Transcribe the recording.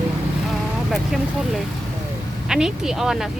อ๋อ แบบเข้มข้นเลย อันนี้กี่ออนนะพี่?